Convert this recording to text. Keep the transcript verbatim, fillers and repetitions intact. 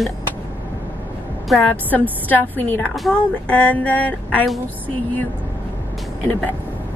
Grab some stuff we need at home, and then I will see you in a bit.